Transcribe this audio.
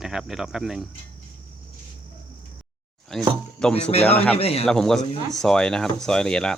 นะครับเดี๋ยวรอแป๊บหนึ่ง อันนี้ต้มสุกแล้วนะครับ แล้วผมก็ซอยนะครับ ซอยละเอียดแล้ว